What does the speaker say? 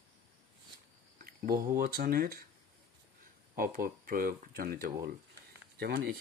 বহুবচনের অপপ্রয়োগজনিত ভুল, যেমন।